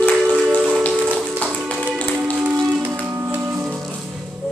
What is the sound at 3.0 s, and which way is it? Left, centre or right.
Music, right.